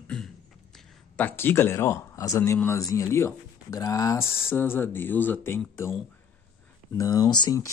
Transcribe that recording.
Tá aqui, galera, ó, as anêmonazinhas ali, ó. Graças a Deus, até então, não senti.